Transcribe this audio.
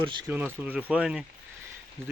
Помідорчики у нас тут вже файні.